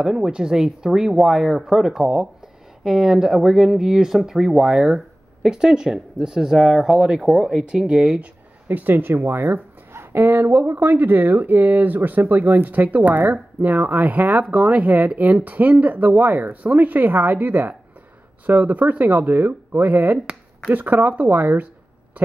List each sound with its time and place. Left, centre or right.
0.0 s speech: centre
8.6 s speech: right
9.1 s speech: right